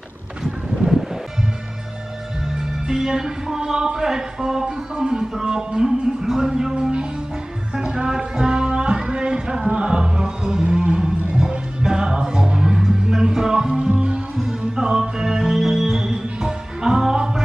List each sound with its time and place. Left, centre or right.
2.5 s speech: centre
7.7 s music: right